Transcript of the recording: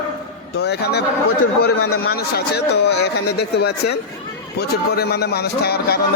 তো এখানে প্রচুর পরিমাণে মানুষ আছে। তো এখানে দেখতে পাচ্ছেন প্রচুর পরিমাণে মানুষ থাকার কারণে।